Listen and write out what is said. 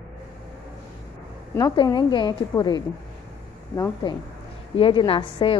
Não tem ninguém aqui por ele. Não tem. E ele nasceu.